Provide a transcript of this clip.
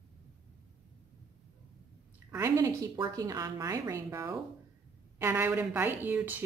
I'm going to keep working on my rainbow, and I would invite you to